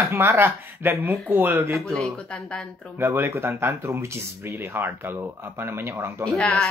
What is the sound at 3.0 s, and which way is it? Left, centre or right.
Speech, right.